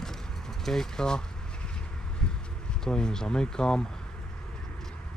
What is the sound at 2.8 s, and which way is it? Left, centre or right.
Speech, centre.